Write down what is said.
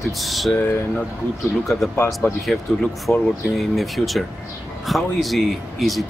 It's not good to look at the past, but you have to look forward in the future. How easy is it